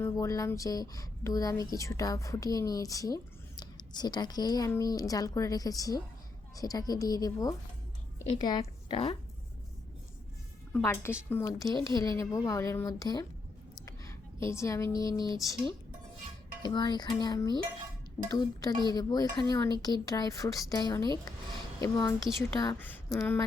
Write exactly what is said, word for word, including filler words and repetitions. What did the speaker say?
আমি বললাম যে দুধ আমি কিছুটা ফুটিয়ে নিয়েছি, সেটাকেই আমি জাল করে রেখেছি, সেটাকে দিয়ে দেব। এটা একটা বাটির মধ্যে ঢেলে নেব, বাউলের মধ্যে। এই যে আমি নিয়ে নিয়েছি। এবার এখানে আমি দুধটা দিয়ে দেবো। এখানে অনেকে ড্রাই ফ্রুটস দেয় অনেক, এবং কিছুটা।